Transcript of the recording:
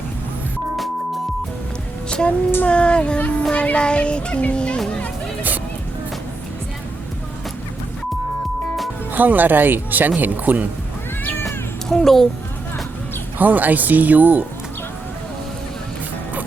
ฉันมาทำอะไรที่นี่ ห้องอะไรฉันเห็นคุณ ห้องดู ห้องไอซียู